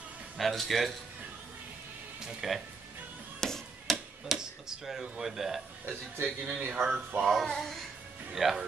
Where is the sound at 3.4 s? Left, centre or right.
Centre.